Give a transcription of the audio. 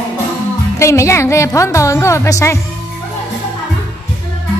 Nqis Maiv Yaj nqis phob ntau nkauj peb saib.